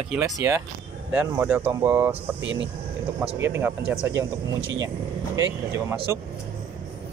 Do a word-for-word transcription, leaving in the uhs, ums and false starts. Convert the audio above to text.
Keyless ya, dan model tombol seperti ini. Untuk masuknya tinggal pencet saja untuk menguncinya. Oke, kita coba masuk.